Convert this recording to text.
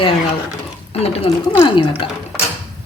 ആകാവൂ. എന്നിട്ട് നമുക്ക് വാങ്ങി വെക്കാം.